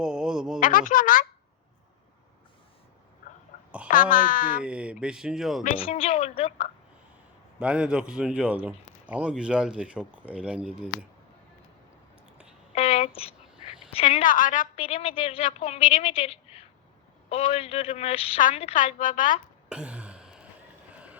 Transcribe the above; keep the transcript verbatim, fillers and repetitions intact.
Oğlum oğlum. Ne kaçıyor lan? Haydi. Beşinci oldum. Beşinci olduk. Ben de dokuzuncu oldum. Ama güzeldi, çok eğlenceliydi. Evet. Senin de Arap biri midir, Japon biri midir? O öldürmüş. Sandık al baba.